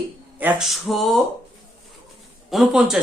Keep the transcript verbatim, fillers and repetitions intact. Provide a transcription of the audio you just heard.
একশো উনপঞ্চাশ।